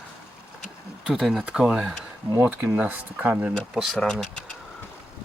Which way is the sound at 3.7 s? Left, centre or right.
Centre.